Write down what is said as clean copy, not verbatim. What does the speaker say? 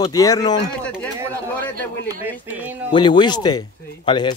Tierno. En este tiempo las flores de Willy Wiste. Willy Wiste. ¿Cuál es ese?